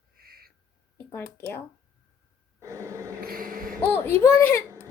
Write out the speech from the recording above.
이거 할게요. 이번엔.